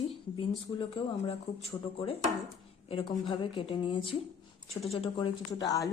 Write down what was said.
বিনসগুলোকেও আমরা খুব ছোট করে এরকমভাবে কেটে নিয়েছি, ছোট ছোট করে কিছুটা আলু।